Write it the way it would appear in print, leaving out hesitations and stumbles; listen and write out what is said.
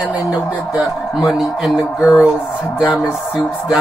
And they know that the money and the girls, diamond suits,